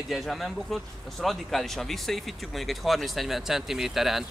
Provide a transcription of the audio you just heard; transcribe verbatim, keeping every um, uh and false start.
Egy zsámenbokrot, azt radikálisan visszaifítjuk, mondjuk egy harminc-negyven centiméteren.